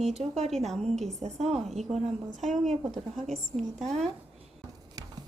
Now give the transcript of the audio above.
쪼가리 남은 게 있어서 이걸 한번 사용해 보도록 하겠습니다.